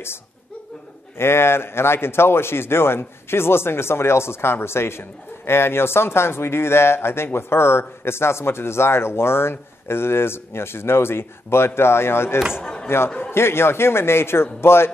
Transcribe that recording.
And I can tell what she's doing. She's listening to somebody else's conversation. And, sometimes we do that. I think with her, it's not so much a desire to learn as it is, she's nosy. But, it's, human nature. But